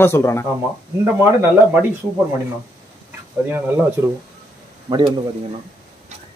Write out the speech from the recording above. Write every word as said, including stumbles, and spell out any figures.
சொல்றேன். ஆமா, இந்த மாடு நல்லா மடி சூப்பர் மடிண்ணா. பார்த்தீங்கன்னா நல்லா வச்சிருக்கோம். மடி வந்து பார்த்தீங்கன்னா.